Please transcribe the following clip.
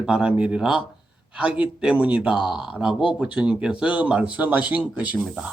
바라밀이라 하기 때문이다 라고 부처님께서 말씀하신 것입니다.